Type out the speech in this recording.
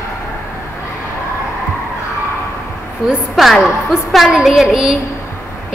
Fußball. Fußball اللي هي الايه؟